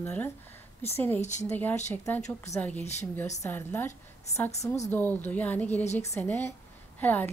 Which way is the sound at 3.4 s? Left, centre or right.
Centre.